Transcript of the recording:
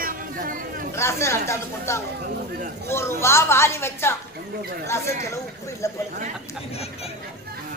ரசம் எடுத்தாந்து கொடுத்தாங்க. ஒரு வா வாரி வச்சான், ரசத்துல உப்பு இல்லை போல.